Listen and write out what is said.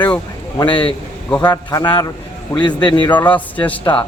মানে গোঘাট থানার পুলিশদের নিরলস চেষ্টা।